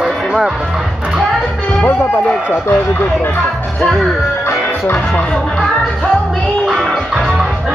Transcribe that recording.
Я снимаю просто. Можно полегче, а то я веду просто. Увы, все нормально.